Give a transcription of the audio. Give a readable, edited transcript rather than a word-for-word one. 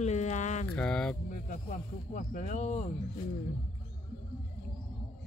เรือง ครับ มีแต่ความสุขความเจริญ